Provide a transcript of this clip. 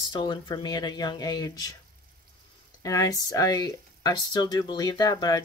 Stolen from me at a young age. And I still do believe that, but I